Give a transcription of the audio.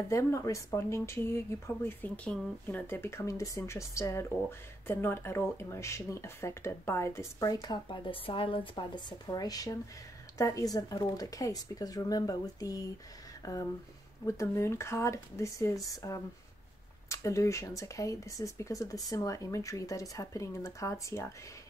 Them not responding to you, you're probably thinking, you know, they're becoming disinterested or they're not at all emotionally affected by this breakup, by the silence, by the separation. That isn't at all the case, because remember, with the Moon card, this is illusions, okay? This is because of the similar imagery that is happening in the cards here.